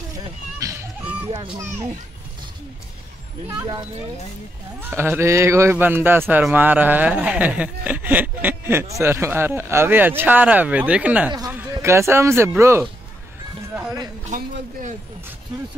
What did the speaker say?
India घूमने, India में। अरे कोई बंदा शर्मा रहा है, शर्मा रहा है। अभी अच्छा आ रहा है, देखना कसम से ब्रो। हम बोलते हैं।